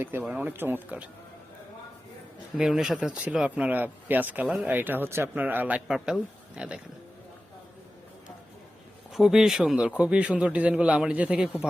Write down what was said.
দেখতে পারেন, অনেক চমৎকার। মেরুনের সাথে ছিল আপনার পেঁয়াজ কালার, আর এটা হচ্ছে আপনার লাইট পার্পল। হ্যাঁ দেখেন, খুবই সুন্দর, খুবই সুন্দর ডিজাইনগুলো আমার নিজে থেকে খুব।